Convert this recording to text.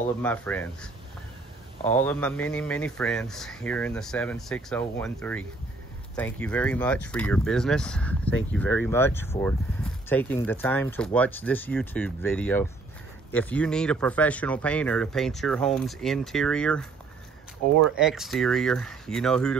All of my friends, all of my many, many friends here in the 76013. Thank you very much for your business. Thank you very much for taking the time to watch this YouTube video. If you need a professional painter to paint your home's interior or exterior, you know who to